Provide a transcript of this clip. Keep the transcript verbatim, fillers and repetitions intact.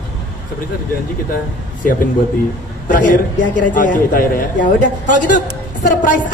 Seperti ada janji kita siapin buat di terakhir. Di akhir aja ya. Oke, terakhir ya. Ya udah, kalau gitu surprise.